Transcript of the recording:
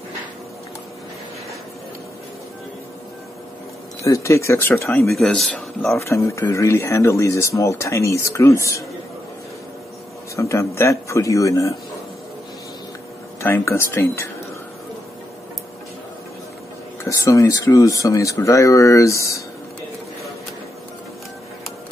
So it takes extra time because a lot of time you have to really handle these small tiny screws. Sometimes that put you in a time constraint, because so many screws, so many screwdrivers.